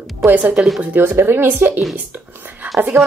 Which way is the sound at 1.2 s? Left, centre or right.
Right.